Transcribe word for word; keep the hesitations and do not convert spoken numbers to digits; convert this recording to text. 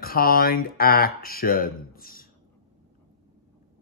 Kind actions.